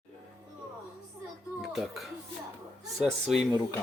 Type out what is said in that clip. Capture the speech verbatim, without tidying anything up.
Так, все своїми руками.